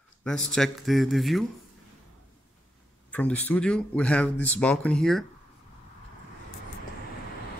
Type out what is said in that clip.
Let's check the view from the studio. We have this balcony here.